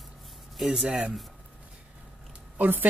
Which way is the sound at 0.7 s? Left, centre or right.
Centre.